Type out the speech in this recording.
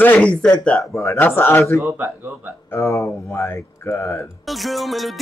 He said that, bro. That's what I was thinking. Go back, go back. Oh my god. Drill.